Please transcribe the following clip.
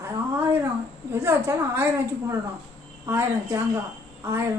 1000 எது வச்சாலும் 1000 வச்சு கும்பிடணும். 1000 தேங்காய், 1000.